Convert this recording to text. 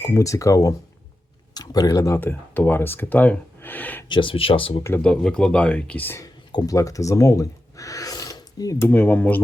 Кому цікаво переглядати товари з Китаю, час від часу викладаю якісь комплекти замовлень. І думаю, вам можна.